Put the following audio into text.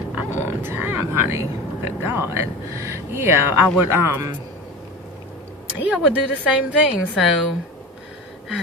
I'm on time, honey. Good God. Yeah, I would do the same thing. So, I